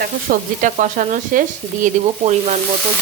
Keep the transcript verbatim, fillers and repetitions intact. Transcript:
দেখো সবজিটা কষানো শেষ, দিয়ে দিব পরিমাণ মতো।